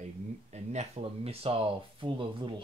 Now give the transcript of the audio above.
A Nephilim missile full of little